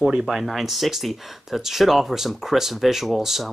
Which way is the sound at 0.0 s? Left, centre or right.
Centre.